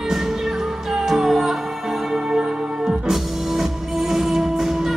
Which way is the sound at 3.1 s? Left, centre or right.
Centre.